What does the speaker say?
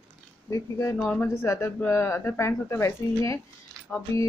देखिएगा नॉर्मल जैसे other pants होते हैं वैसे ही है। अभी।